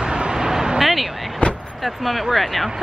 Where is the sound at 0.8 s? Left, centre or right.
Centre.